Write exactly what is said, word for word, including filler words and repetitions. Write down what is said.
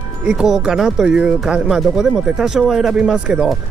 行こうかなというか、まあどこでもって多少は選びますけど。